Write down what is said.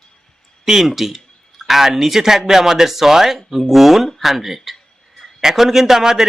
3টি, আর নিচে থাকবে আমাদের 6 গুণ 100। এখন কিন্তু আমাদের